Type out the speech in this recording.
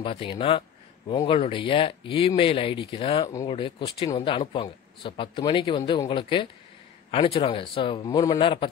பார்த்தீங்கன்னா உங்களுடைய இமெயில் ஐடிக்கு தான் உங்களுடைய கொஸ்டின் வந்து அனுப்புவாங்க. ஸோ 10 மணிக்கு வந்து உங்களுக்கு அனுப்பிச்சிடுவாங்க. ஸோ 3 மணி நேரம்.